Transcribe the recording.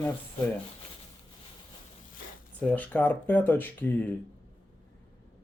Не все. Це шкарпеточки.